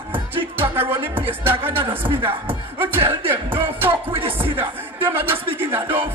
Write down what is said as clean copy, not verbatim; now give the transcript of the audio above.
Jig pack a run the place, dog another spinner. We tell them don't fuck with the sinner. Them are just beginner, don't.